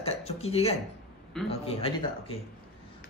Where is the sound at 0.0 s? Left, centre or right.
Left.